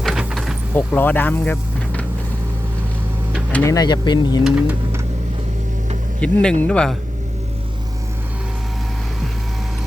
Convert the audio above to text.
หกล้อดำครับ อันนี้น่าจะเป็นหินหนึ่งหรือเปล่า